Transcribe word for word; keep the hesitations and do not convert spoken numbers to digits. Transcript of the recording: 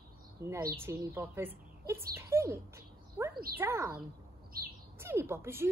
No, Teeny Boppers, it's pink. Well done. Teeny Boppers, you